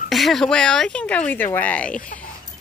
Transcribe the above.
Well, it can go either way.